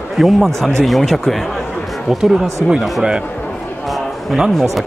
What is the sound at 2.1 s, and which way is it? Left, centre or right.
Speech, centre.